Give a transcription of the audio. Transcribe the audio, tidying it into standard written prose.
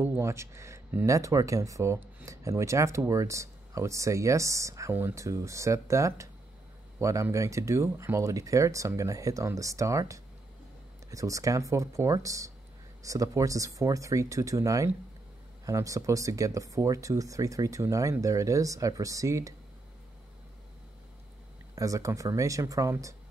Watch network info, in which afterwards I would say yes, I want to set that. What I'm going to do, I'm already paired, so I'm going to hit on the start. It will scan for ports. So the ports is 43229, and I'm supposed to get the 423329. There it is. I proceed as a confirmation prompt.